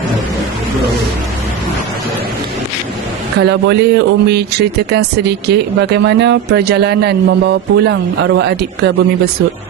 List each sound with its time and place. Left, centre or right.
3.3 s speech: right